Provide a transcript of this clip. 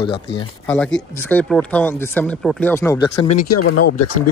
हो जाती हैं। हालांकि जिसका ये प्लॉट था, जिससे हमने प्लॉट लिया, उसने ऑब्जेक्शन भी नहीं किया, वरना ऑब्जेक्शन भी।